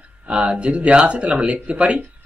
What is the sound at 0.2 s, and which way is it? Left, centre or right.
Speech, right.